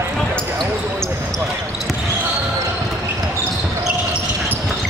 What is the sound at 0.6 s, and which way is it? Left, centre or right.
Basketball bounce, centre.